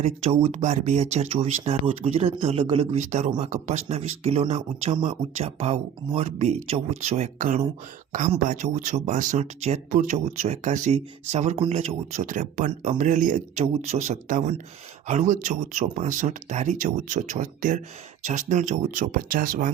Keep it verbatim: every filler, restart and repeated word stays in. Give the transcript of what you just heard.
તારીખ ચૌદ બાર બે હજાર ચોવીસના રોજ ગુજરાતના અલગ અલગ વિસ્તારોમાં કપાસના વીસ કિલોના ઊંચામાં ઊંચા ભાવ: મોરબી ચૌદસો એકાણું, ખાંભા ચૌદસો બાસઠ, જેતપુર ચૌદસો એકાસી, સાવરકુંડલા ચૌદસો ત્રેપન, અમરેલી ચૌદસો સત્તાવન, હળવદ ચૌદસો પાસઠ, ધારી ચૌદસો છોતેર, જસદણ ચૌદસો પચાસ.